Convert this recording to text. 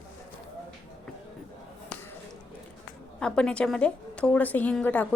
आपण याच्यामध्ये थोडंसं हिंग टाकू.